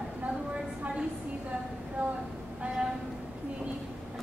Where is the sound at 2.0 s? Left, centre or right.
Right.